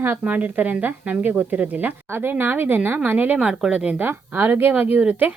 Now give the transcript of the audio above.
ಹಾಕಿ ಮಾಡಿರ್ತಾರೆ ಅಂತ ನಮಗೆ ಗೊತ್ತಿರೋದಿಲ್ಲ. ಆದರೆ ನಾವಿದನ್ನು ಮನೇಲೇ ಮಾಡ್ಕೊಳ್ಳೋದ್ರಿಂದ ಆರೋಗ್ಯವಾಗಿಯೂ ಇರುತ್ತೆ.